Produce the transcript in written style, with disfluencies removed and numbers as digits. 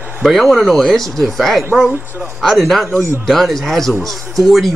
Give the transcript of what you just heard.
But y'all want to know an interesting fact, bro? I did not know Udonis Haslem was 40.